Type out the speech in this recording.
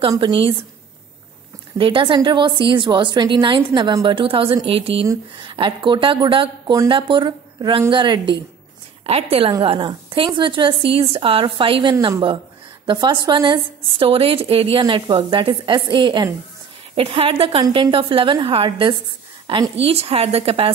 Company's data center was seized was 29th November 2018 at Kotaguda, Kondapur, Rangareddy at Telangana. Things which were seized are 5 in number. The first one is Storage Area Network, that is SAN. It had the content of 11 hard disks and each had the capacity.